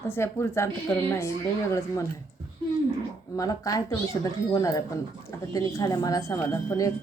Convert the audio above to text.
तसं या पुरीचं अंतकरण नाही, लय वेगळंच मन आहे. मला काय तेवढी सुद्धा होणार आहे, पण आता त्यांनी खाल्या मला समाधान. पण एक.